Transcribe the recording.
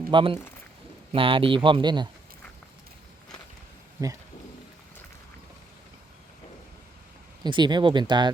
ว่ามัน หนาดีพร้อมเด้นะ แม่ จังซี่แม่บ่เป็นตา